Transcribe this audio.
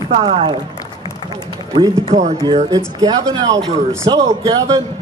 5. Read the card here. It's Gavin Albers. Hello, Gavin.